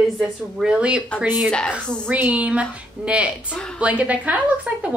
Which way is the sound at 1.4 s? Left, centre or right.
Centre.